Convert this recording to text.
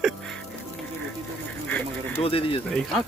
दो दे दीजिए सर। हाँ।